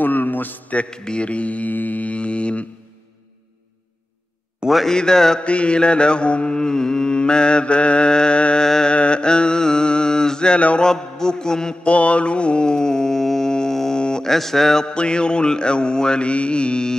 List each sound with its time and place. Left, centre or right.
0.0 s a man's voice: left
0.8 s mantra: left
4.8 s mantra: centre
5.4 s mantra: left
8.6 s mantra: centre
8.9 s mantra: left
11.9 s mantra: left; by 13.5 s centre
13.5 s music: centre
14.3 s mantra: centre; by 16.9 s left